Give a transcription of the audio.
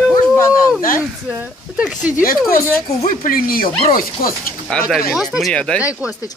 Будешь банан, да? Так сидит. Эту косточку выплюнь ее, брось косточку. Отдай мне, дай. Дай косточку.